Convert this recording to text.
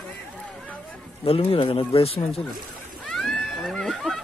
Dalom yun, nag-advise man sila.